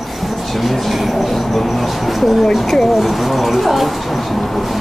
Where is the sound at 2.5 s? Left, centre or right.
Centre.